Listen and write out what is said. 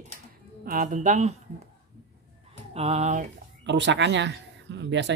Tentang kerusakannya. Biasanya.